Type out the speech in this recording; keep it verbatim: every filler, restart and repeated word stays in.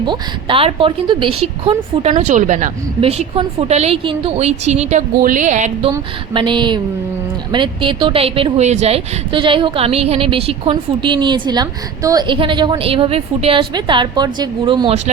তারপর কিন্তু বেশিক্ষণ ফুটানো চলবে না। বেশিক্ষণ ফুটালেই কিন্তু ওই চিনিটা গলে একদম মানে মানে তেতো টাইপের হয়ে যায়। তো যাই হোক, আমি এখানে বেশিক্ষণ ফুটিয়ে নিয়েছিলাম। তো এখানে যখন এইভাবে ফুটে আসবে, তারপর যে গুঁড়ো মশলা।